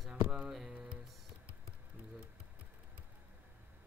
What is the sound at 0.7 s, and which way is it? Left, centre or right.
Music, centre.